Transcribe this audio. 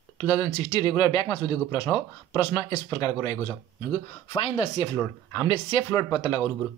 2060 regular ब्याकमा सोधेको प्रश्न हो। प्रश्न यस प्रकारको रहेको छ, find the safe load. हामीले सेफ लोड पत्ता लगाउनु पर्यो।